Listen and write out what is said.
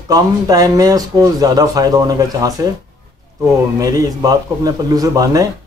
कम time में उसको ज़्यादा फ़ायदा होने का चांस है। तो मेरी इस बात को अपने पल्लू से बांधें।